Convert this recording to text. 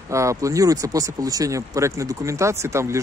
Планируется после получения проектной документации, там